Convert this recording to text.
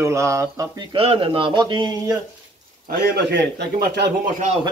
Lá tá picando, é na modinha. Aí, minha gente, tá aqui mais tarde, vou mostrar o